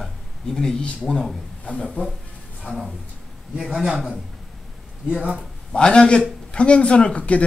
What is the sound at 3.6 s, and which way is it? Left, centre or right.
Speech, centre.